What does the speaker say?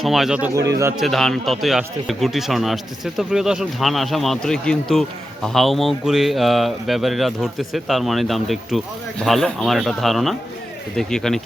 সময় যত গড়িয়ে যাচ্ছে ধান ততই আসতেছে, গুটি স্বর্ণ আসতেছে। তো প্রিয় দর্শক, ধান আসা মাত্রই কিন্তু হাউমাউ করে ব্যাপারীরা ধরতেছে, তার মানে দামটা একটু ভালো, আমার একটা ধারণা। তো দেখি এখানে।